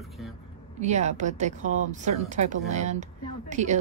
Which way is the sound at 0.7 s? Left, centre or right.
Right.